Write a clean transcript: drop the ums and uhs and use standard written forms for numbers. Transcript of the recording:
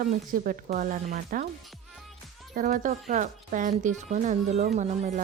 Mixie పెట్టుకోవాలన్నమాట. తర్వాత ఒక ప్యాన్ తీసుకొని అందులో మనం ఇలా.